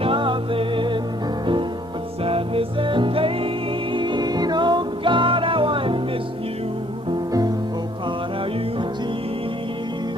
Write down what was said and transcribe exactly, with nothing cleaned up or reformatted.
Nothing but sadness and pain. Oh God, how I miss you. Oh God, how you tease.